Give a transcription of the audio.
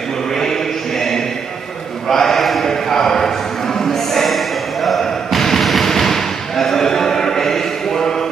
To arrange men deriving their powers from the consent of the governor, that whether any form of